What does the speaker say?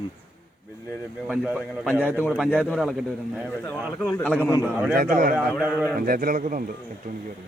വലിയ രമ്യ പഞ്ചായത്തും കൂടെ അളക്കേണ്ടി വരുന്നത്. അളക്കുന്നുണ്ട്. അളക്കുന്നുണ്ട്. പഞ്ചായത്തിൽ അളക്കുന്നുണ്ട് 8 മണിക്ക്.